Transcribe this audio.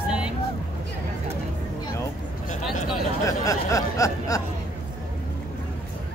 No. Mine's going.